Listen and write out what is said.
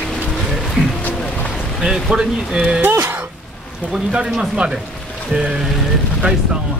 これに、ここに至りますまで、高石さんを。